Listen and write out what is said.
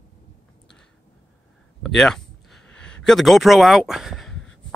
But yeah, we got the GoPro out.